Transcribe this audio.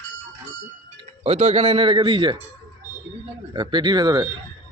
ওই তো এখানে এনে রেখে দিয়েছে পেটির ভেতরে।